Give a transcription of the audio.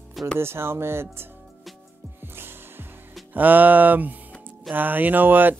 For this helmet, you know what?